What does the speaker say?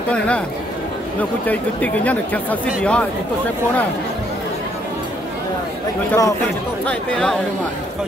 Tuaj na, no kuv cov kwv tij kws nyob ntawm Kansas City os, kuv tuaj saib puab na. No cov kwv tij,